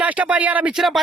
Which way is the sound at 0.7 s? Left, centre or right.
Centre.